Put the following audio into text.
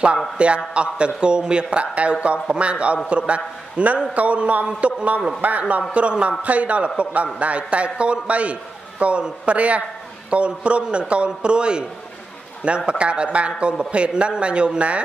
ប្លង់ផ្ទះអស់ទាំងគោមាសប្រាក់កែវកងប្រមាណក៏ឲ្យមិនគ្រប់ដែរ នឹងកូននាំទុកនាំលំបាកនាំគ្រោះនាំភ័យដល់ឪពុកដល់ម្ដាយ។ តែកូន3 កូនព្រះ កូនព្រំ និងកូនព្រួយ នឹងបង្កើតឲ្យបានកូនប្រភេទហ្នឹងណាញោមណា។